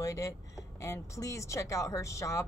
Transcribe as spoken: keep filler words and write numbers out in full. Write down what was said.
It. And please check out her shop.